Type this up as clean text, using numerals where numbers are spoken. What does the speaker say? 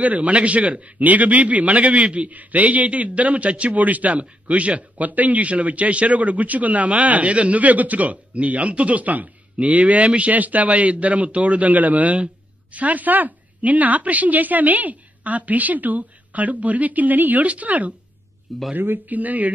మనకు షుగర్, నీకు బీపీ, మనకు బీపీ. రైజ్ అయితే ఇద్దరము చచ్చి పొడుస్తాము. కూర్చో, కొత్త ఇంజక్షన్లు వచ్చాయి, చెరుకుడు గుచ్చుకుందామా? అదేదో నువ్వే గుచ్చుకో, నీ అంతు చూస్తాను. నీవేమి చేస్తావా, ఇద్దరము తోడు దొంగలము. సార్ సార్, నిన్న ఆపరేషన్ చేశామే, ఆ పేషెంట్ కడుపు బరువెక్కిందని ఏడుస్తున్నాడు. బరువెక్కిందని.